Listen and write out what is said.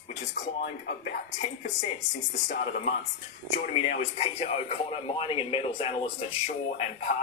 Which has climbed about 10% since the start of the month. Joining me now is Peter O'Connor, mining and metals analyst at Shaw and Partners.